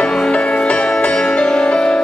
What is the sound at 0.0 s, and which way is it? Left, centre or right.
Music, centre.